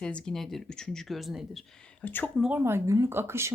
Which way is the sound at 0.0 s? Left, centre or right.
Centre.